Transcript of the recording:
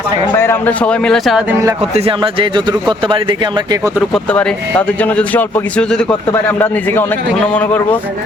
ভাইয়ের আমরা সবাই মিলে সারাদিন মিলে করতেছি, আমরা যে যতটুকু করতে পারি দেখি আমরা কে কতটুকু করতে পারি। তাদের জন্য যদি অল্প কিছু যদি করতে পারি আমরা নিজেকে অনেক ধন্য মনে করবো।